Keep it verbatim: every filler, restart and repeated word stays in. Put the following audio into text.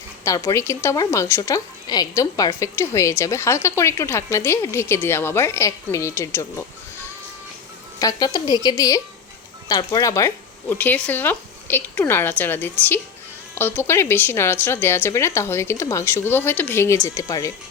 তারপরে কিন্তু আমার মাংসটা একদম পারফেক্ট হয়ে যাবে। হালকা করে একটু ঢাকনা দিয়ে ঢেকে দিলাম আবার এক মিনিটের জন্য। ঢাকনাটা ঢেকে দিয়ে তারপর আবার উঠিয়ে ফেললাম। একটু নাড়াচাড়া দিচ্ছি, অল্প করে, বেশি নাড়াচাড়া দেওয়া যাবে না, তাহলে কিন্তু মাংসগুলো হয়তো ভেঙে যেতে পারে।